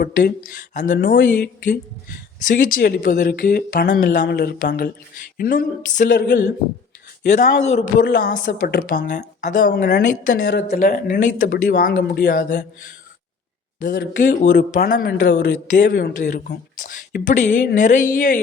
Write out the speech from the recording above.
அந்த நோய்க்கு சிகிச்சை அளிப்பதற்கு பணம் இல்லாமல் இருப்பார்கள். இன்னும் சிலர்கள் ஏதாவது ஒரு பொருளை ஆசைப்பட்டிருப்பாங்க. அதை அவங்க நினைத்த நேரத்தில் நினைத்தபடி வாங்க முடியாத அதற்கு ஒரு பணம் என்ற ஒரு தேவை ஒன்று இருக்கும். இப்படி நிறைய.